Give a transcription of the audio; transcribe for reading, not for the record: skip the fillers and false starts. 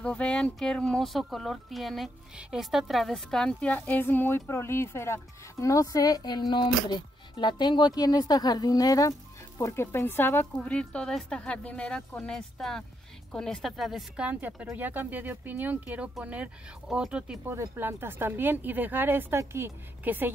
Vean qué hermoso color tiene. Esta tradescantia es muy prolífera. No sé el nombre. La tengo aquí en esta jardinera porque pensaba cubrir toda esta jardinera con esta tradescantia, pero ya cambié de opinión. Quiero poner otro tipo de plantas también y dejar esta aquí, que se